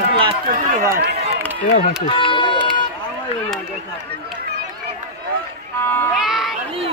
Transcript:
এবার।